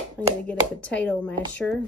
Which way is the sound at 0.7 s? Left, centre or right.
Centre.